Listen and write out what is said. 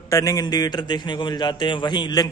Turning indicator देखने को मिल जाते हैं। वहीं लिंक।